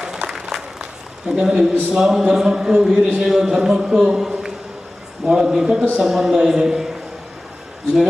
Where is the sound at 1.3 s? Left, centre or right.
Centre.